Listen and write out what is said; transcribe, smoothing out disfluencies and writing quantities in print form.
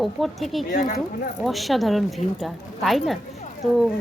ওপর থেকেই কিন্তু অসাধারণ ভিউটা, তাই না? তো।